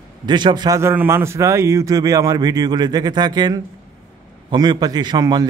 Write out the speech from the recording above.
যেসব সাধারণ মানুষরা ইউটিউবে আমার ভিডিওগুলি দেখে থাকেন হোমিওপ্যাথি সম্বন্ধে।